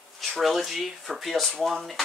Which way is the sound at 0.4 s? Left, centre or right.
Centre.